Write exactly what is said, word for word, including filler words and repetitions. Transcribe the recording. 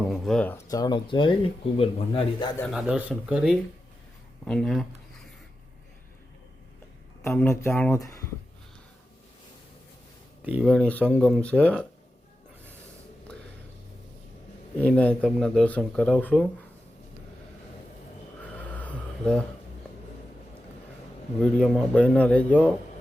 છે. ચાણોદ જઈ કુબેર ભંડારી દાદાના દર્શન કરી અને તમને ચાણોદ ત્રિવેણી સંગમ છે, એના તમને દર્શન કરાવશું. એટલે વિડીયોમાં બન્યા રહેજો.